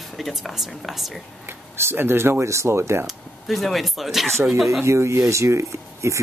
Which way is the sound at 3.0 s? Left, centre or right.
Centre.